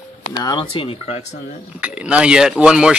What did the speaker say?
No, I don't see any cracks in it. Okay, not yet. One more.